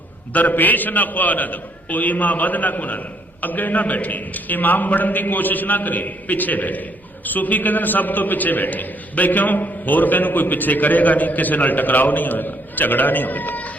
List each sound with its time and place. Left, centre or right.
0.3 s a man's voice: left